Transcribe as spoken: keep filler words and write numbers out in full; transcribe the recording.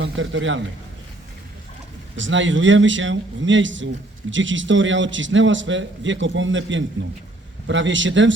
Terytorialnych. Znajdujemy się w miejscu, gdzie historia odcisnęła swe wiekopomne piętno. Prawie siedemset.